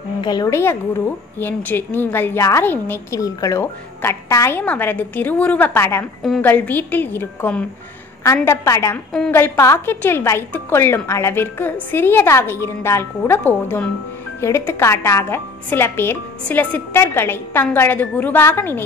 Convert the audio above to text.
உங்களுடைய குரு என்று நீங்கள் யாரை நினைக்கிறீர்களோ கட்டாயம் அவரது திருவுருவ படம் உங்கள் வீட்டில் இருக்கும். அந்த படம் உங்கள் பாக்கெட்டில் வைத்து கொள்ளும் அளவிற்கு சிறியதாக இருந்தால் கூட போதும். எடுத்துக்காட்டாக சில பேர் சில சித்தர்களை தங்களது குருவாக நினை.